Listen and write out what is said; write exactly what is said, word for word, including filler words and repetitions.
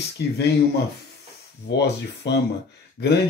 Que vem uma voz de fama, grande.